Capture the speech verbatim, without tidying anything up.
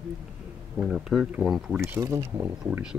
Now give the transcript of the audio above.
Winner picked, one forty-seven, one forty-seven.